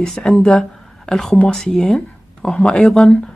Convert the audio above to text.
عنده الخماسيين، وهم أيضا.